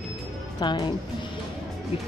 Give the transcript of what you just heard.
Time.